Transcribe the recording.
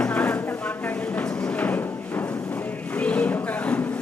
Sir అంతా మాట్లాడి ఉండొచ్చు. ఇది ఒక.